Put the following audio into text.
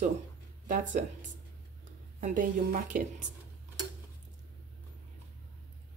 So that's it. And then you mark it.